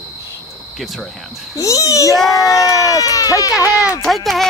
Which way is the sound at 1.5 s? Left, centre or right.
Left.